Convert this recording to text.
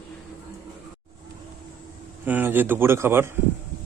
যে দুপুরে খাবার।